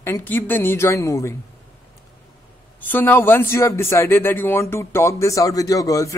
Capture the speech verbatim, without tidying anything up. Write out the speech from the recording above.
And keep the knee joint moving. So now once you have decided that you want to talk this out with your girlfriend,